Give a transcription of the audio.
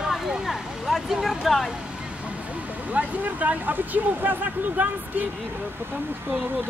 Правильно, Владимир Даль. Владимир Даль. А почему казак Луганский? Потому что он родом.